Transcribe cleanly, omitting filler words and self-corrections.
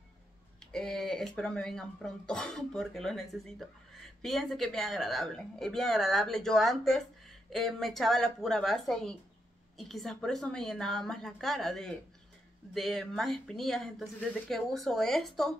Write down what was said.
Espero me vengan pronto porque los necesito. Fíjense que es bien agradable. Es bien agradable. Yo antes me echaba la pura base y quizás por eso me llenaba más la cara de más espinillas. Entonces desde que uso esto,